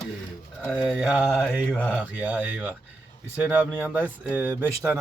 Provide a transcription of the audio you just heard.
Ya eyvah ya eyvah. Hüseyin abinin yanındayız. 5 tane.